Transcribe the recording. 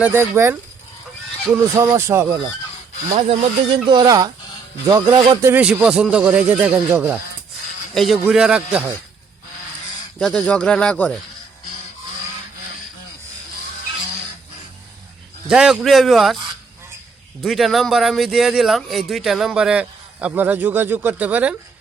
দেখবেন কোনো সমস্যা হবে না। মাঝে মধ্যে কিন্তু ওরা ঝগড়া করতে বেশি পছন্দ করে। এই যে দেখেন ঝগড়া, এই যে ঘুরে রাখতে হয় যাতে ঝগড়া না করে। যাই হোক প্রিয় ভিউয়ার্স, দুইটা নাম্বার আমি দিয়ে দিলাম, এই দুইটা নাম্বারে আপনারা যোগাযোগ করতে পারেন।